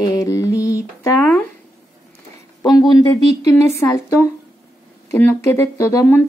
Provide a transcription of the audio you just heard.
Elita. Pongo un dedito y me salto, que no quede todo amontonado.